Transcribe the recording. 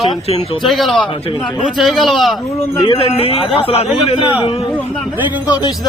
చేయండి చూద్దాం. చేయగలవా? చేయండి. నువ్వు చేయగలవా? లేదండి, అసలు ఆ రూల్ లేదు. నీకు ఇంకొకటి విషయం.